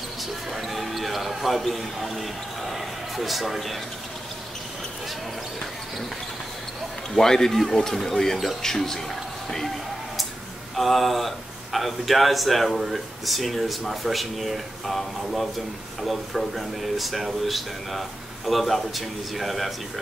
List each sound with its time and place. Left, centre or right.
0.5 s basketball bounce: centre
7.2 s speech: centre
10.8 s speech: centre